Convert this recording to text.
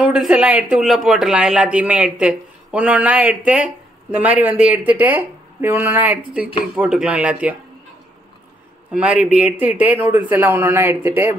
Noodles எல்லாம் எடுத்து உள்ளே போட்டுடலாம். எல்லாத்தையுமே எடுத்து ஒன்று ஒன்றா எடுத்து இந்த மாதிரி வந்து எடுத்துட்டு இப்படி ஒன்று ஒன்றா எடுத்து தூக்கி தூக்கி போட்டுக்கலாம் எல்லாத்தையும். இந்த மாதிரி இப்படி எடுத்துக்கிட்டு நூடுல்ஸ் எல்லாம் ஒன்று ஒன்றா எடுத்துட்டு.